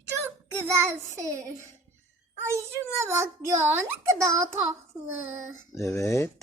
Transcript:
Çok güzelsin. Ay şuna bak ya, ne kadar tatlı. Evet.